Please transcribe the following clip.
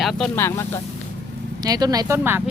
เอาต้นหมากมาก่อน ไหนต้นไหนต้นหมากพี่?